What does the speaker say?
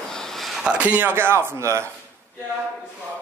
Can you not get out from there? Yeah.